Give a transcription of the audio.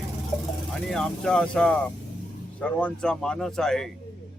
आणि आमचा असा सर्वांचा मानस आहे.